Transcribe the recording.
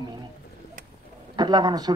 Parlavano solo.